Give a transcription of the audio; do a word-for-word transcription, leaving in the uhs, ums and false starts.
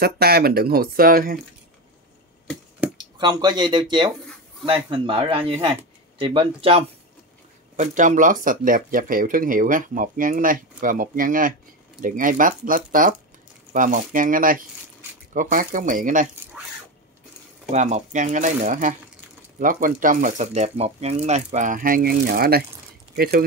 Xách tay mình đựng hồ sơ ha, không có dây đeo chéo. Đây mình mở ra như thế này thì bên trong bên trong lót sạch đẹp, dập hiệu thương hiệu ha, một ngăn ở đây và một ngăn ở đây đựng iPad, laptop, và một ngăn ở đây có khóa có miệng ở đây, và một ngăn ở đây nữa ha. Lót bên trong là sạch đẹp, một ngăn ở đây và hai ngăn nhỏ ở đây. Cái thương.